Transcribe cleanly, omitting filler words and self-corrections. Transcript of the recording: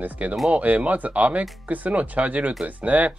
ですけれども、まずアメックスのチャージルートですね。